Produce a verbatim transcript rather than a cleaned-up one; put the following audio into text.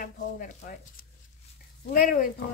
I pulled it apart. Literally pulled.